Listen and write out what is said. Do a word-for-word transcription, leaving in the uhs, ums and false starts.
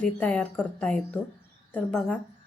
तयार करता येतो. तर बघा.